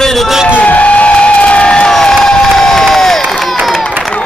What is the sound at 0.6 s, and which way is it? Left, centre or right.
Crowd, left.